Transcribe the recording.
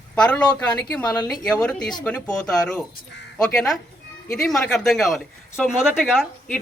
పరలోకానికి మనల్ని ఎవరు తీసుకొని పోతారు? ఓకేనా? ఇది మనకు అర్థం కావాలి. సో మొదటగా ఈ